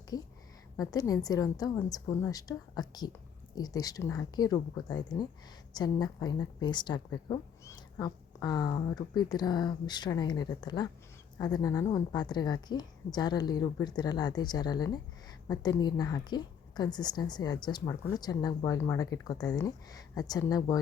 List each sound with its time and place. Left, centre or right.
0.1 s a woman's voice: centre